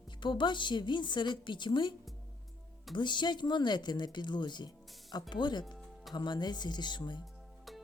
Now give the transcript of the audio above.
Й побачив він серед пітьми, блищать монети на підлозі, а поряд гаманець з грішми.